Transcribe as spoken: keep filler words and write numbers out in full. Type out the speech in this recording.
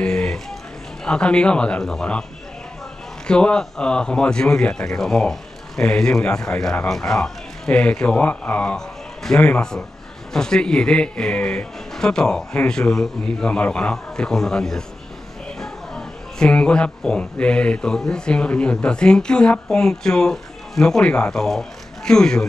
えー、赤みがまだあるのかな。今日は、あほんまはジム日やったけども、えー、ジムで汗かいたらあかんから、えー、今日は、あやめます。そして家で、えー、ちょっと編集に頑張ろうかなって、こんな感じです。せんごひゃっぽん、えーと、せんごひゃく、だせんきゅうひゃっぽん中、残りがあときゅうじゅう。